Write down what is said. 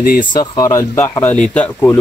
Sakhkhara al-bahra li ta'kulu.